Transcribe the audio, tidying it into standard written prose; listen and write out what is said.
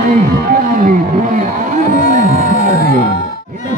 Sekali Boy Arnes tadi.